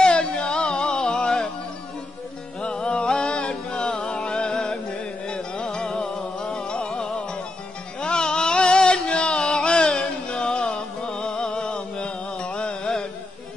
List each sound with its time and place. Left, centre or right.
0.0 s music: left
2.6 s music: left
8.0 s a sound: left